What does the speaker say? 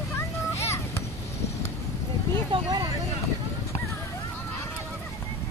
Piso, güera.